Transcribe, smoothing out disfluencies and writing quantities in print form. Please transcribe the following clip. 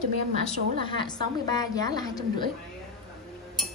Cho em mã số là 63, giá là 250.